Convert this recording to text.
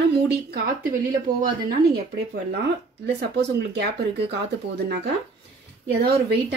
மூடி காற்று வெளியில் போகாதுன்னா நீங்கள் எப்படியே போடலாம். இல்லை சப்போஸ் உங்களுக்கு கேப் இருக்குது, காற்று போகுதுன்னாக்கா ஏதாவது ஒரு வெயிட்டான